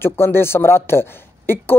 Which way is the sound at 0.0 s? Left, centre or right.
Left.